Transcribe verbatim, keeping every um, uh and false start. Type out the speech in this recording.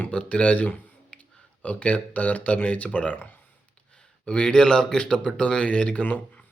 പൃഥ്വിരാജും ഒക്കെ തകർത്തഭിനയിച്ച പടമാണ്. അപ്പോൾ വീഡിയോ എല്ലാവർക്കും ഇഷ്ടപ്പെട്ടു എന്ന് വിചാരിക്കുന്നു.